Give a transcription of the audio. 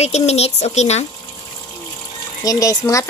30 minutes, okay na. Yan guys, mga